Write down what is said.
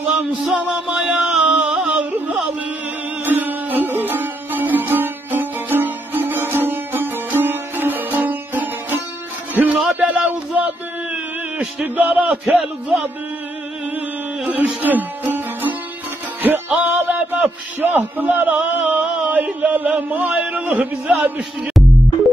بالام، سانام آیاغین آلیر. نا بئله اوجا دوشدو، قارا تئل اوجا دوشدو. عالمه فیشاقدیلار، آی لله‌م، آیریلیق بیزه دوشدو.